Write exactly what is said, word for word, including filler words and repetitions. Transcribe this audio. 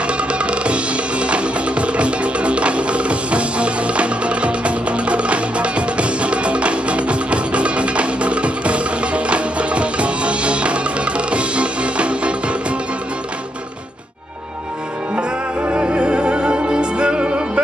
That is the